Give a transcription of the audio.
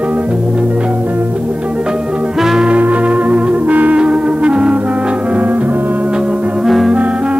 (no speech)